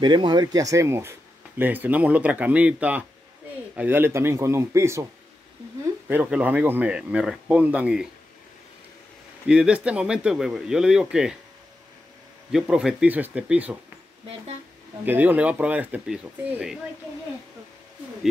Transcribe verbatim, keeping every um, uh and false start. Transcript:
Veremos a ver qué hacemos. Le gestionamos la otra camita. Sí. Ayudarle también con un piso. Uh-huh. Espero que los amigos me, me respondan y, y desde este momento yo le digo que yo profetizo este piso. ¿Verdad? Que Dios le va a proveer este piso. Sí. Sí. ¿Qué es esto?